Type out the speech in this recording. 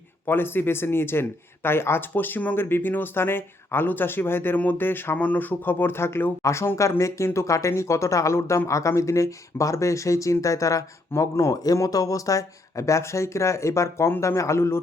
Policy বেছে নিয়েছেন। তাই আজ পশ্চিমবঙ্গের বিভিন্ন স্থানে আলু চাষি ভাইদের মধ্যে সামান্য সুখবর থাকলেও আশঙ্কার মেঘ কিন্তু কাটেনি। কতটা আলুর দাম আগামী দিনে বাড়বে সেই চিন্তায় তারা মগ্ন। এমতো অবস্থায় ব্যবসায়িকরা এবার কম দামে আলু।